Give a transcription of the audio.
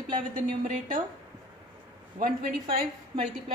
Multiply with the numerator. 125 multiply.